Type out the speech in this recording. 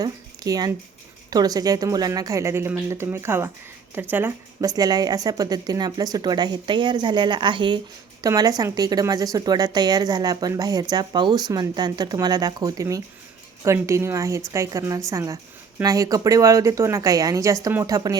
की आणि थोडंसं जे आहे ते मुलांना खायला दिलं, म्हणलं तुम्ही खावा. तर चला, बसलेला आहे. अशा पद्धतीनं आपला सुटवडा हे तयार झालेला आहे. तुम्हाला सांगते, इकडं माझा सुटवडा तयार झाला, पण बाहेरचा पाऊस म्हणता तर तुम्हाला दाखवते मी. कंटिन्यू आहेच, काय करणार सांगा ना. हे कपडे वाळू देतो ना काही, आणि जास्त मोठा पण.